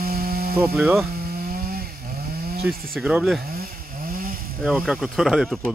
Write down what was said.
Topli do. Čisti se groblje. Evo kako to rade.